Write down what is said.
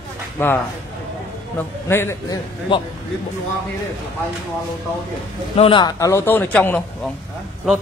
បាទនោះនេះបង មានភ្នាល់គ្នាទេល្បែងភ្នាល់ឡូតូទៀត នោះណាឡូតូនៅចុងនោះបង។